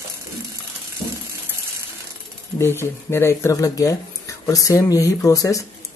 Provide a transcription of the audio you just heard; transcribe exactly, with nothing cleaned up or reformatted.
देखिए मेरा एक तरफ लग गया है और सेम यही प्रोसेस।